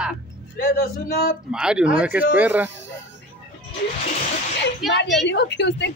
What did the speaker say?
3, 2, 1. Mario, no es que es perra. Mario dijo que usted.